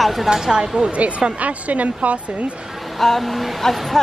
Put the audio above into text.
Powder that I bought, it's from Ashton and Parsons. I've